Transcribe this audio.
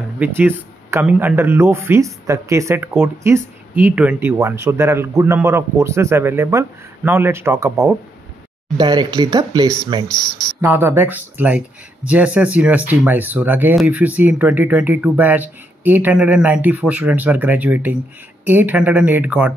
Which is coming under low fees. The KSET code is E21. So there are a good number of courses available. Now let's talk about directly the placements. Now the best like JSS University Mysore. Again, if you see in 2022 batch, 894 students were graduating, 808 got.